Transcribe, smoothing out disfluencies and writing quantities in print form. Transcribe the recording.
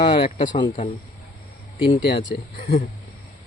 আর একটা সন্তান, তিনটে আছে।